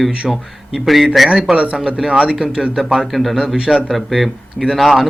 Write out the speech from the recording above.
விஷயம். இப்படி தயாரிப்பாளர் சங்கத்திலையும் ஆதிக்கம் செலுத்த பார்க்கின்றனர் விஷால் தரப்பு. இதனால்.